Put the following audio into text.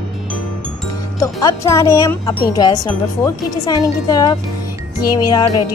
तो अब जा रहे हैं हम अपनी ड्रेस नंबर 4 की डिज़ाइनिंग की तरफ। ये मेरा रेडी।